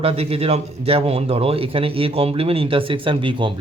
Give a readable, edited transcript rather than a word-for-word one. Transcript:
দেখে যেরকম, যেমন ধরো এখানে A complement intersection B complement.